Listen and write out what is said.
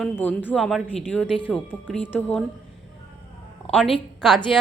বন্ধু আমার ভিডিও দেখে উপকৃত হন, অনেক কাজে।